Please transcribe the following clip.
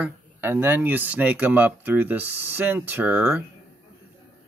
And then you snake them up through the center.